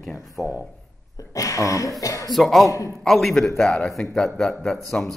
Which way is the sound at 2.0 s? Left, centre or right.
Left.